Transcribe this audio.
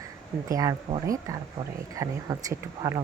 দেওয়ার পরে তারপরে এখানে হচ্ছে একটু ভালো।